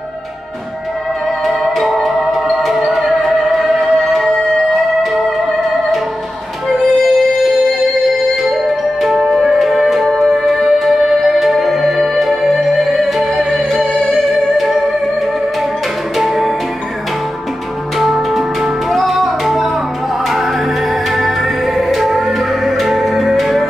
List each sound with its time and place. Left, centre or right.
1.4 s music: centre
8.6 s music: centre
16.2 s music: centre
17.9 s music: centre
21.1 s music: centre